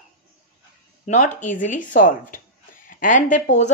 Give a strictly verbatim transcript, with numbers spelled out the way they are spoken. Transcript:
Not easily solved, and they pose.